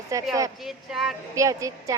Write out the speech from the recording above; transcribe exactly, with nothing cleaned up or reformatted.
แซ่บแซ่บ จี๊ดจ๊าด เปรี้ยวจี๊ดจ๊าด.